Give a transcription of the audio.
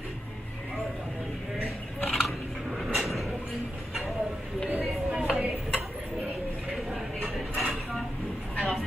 I lost.